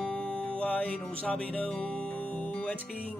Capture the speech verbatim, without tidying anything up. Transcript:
ainus abinõu, et hing.